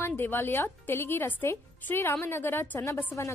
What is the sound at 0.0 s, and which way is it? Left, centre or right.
A woman's voice, left.